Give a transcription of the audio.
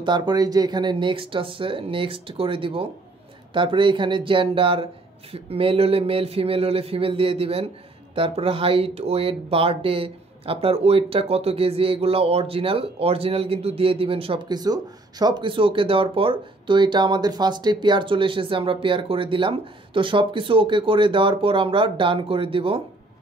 তারপরে এই যে এখানে নেক্সট আছে, নেক্সট করে দিব। তারপরে এখানে জেন্ডার, মেল হলে মেল, ফিমেল হলে ফিমেল দিয়ে দিবেন। তারপরে height, wait, birthday, আপনার ওয়েটটা কত কেজি, এগুলো অরিজিনাল কিন্তু দিয়ে দিবেন সব কিছু। সব কিছু ওকে দেওয়ার পর তো এটা আমাদের ফার্স্টে পেয়ার চলে এসেছে, আমরা পেয়ার করে দিলাম। তো সব কিছু ওকে করে দেওয়ার পর আমরা ডান করে দিব।